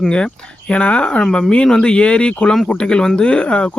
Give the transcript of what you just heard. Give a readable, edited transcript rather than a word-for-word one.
ஏன்னா நம்ம மீன் வந்து ஏரி, குளம், குட்டைகள் வந்து.